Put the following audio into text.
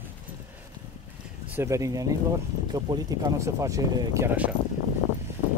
Severinenilor că politica nu se face chiar așa.